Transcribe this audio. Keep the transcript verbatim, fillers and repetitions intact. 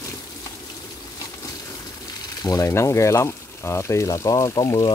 Mùa này nắng ghê lắm, à, tuy là có có mưa.